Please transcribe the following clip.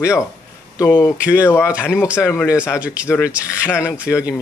또 교회와 담임 목사님을 위해서 아주 기도를 잘하는 구역입니다.